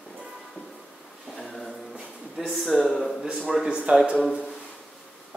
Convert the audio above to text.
This work is titled